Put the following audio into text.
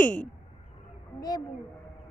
Debu.